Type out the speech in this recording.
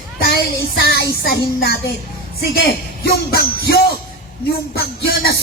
Dahil isa-isahin natin. Sige, yung bagyo na.